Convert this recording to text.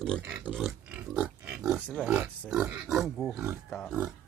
Não deixa levar isso aí. Tão gordo que tá.